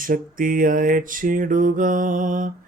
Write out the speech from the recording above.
ശക്തി അയച്ചിടുക.